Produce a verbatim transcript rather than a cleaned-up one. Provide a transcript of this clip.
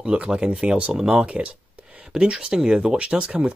Look like anything else on the market. But interestingly though, the watch does come with